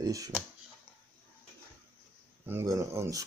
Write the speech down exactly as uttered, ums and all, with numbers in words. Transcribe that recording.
Issue. I'm gonna unscrew.